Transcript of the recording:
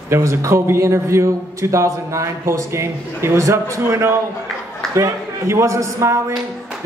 There was a Kobe interview, 2009 post-game. He was up 2-0. He wasn't smiling.